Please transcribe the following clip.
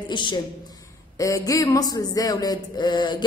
الشام. جه مصر إزاي يا أولاد؟